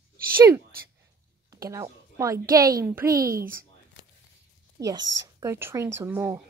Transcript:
Shoot! Get out my game, please. Yes, go train some more.